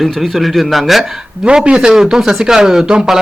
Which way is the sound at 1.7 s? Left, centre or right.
Centre.